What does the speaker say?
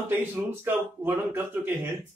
23 rules का वर्णन कर चुके हैं।